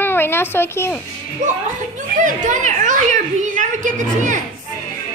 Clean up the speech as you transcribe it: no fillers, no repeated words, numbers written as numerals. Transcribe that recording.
Right now, so I can't. Well, you could have done it earlier, but you never get the chance.